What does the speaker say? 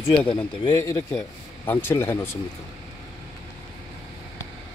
해줘야 되는데 왜 이렇게 방치를 해 놓습니까?